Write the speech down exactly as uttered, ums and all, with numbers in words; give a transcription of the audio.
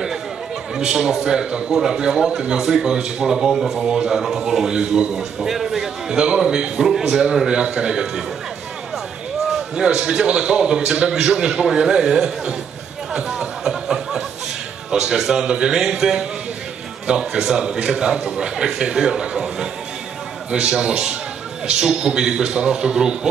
E mi sono offerto ancora la prima volta, mi offrì quando ci fu la bomba famosa a Bologna il due agosto. E da allora mi gruppo zero R H negativo. Signore, ci mettiamo d'accordo perché abbiamo bisogno solo di lei, eh? Sto scherzando ovviamente. No, scherzando mica tanto, perché è vero la cosa. Noi siamo succubi di questo nostro gruppo.